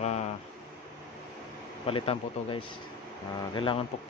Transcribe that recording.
Palitan po to guys. Kailangan po.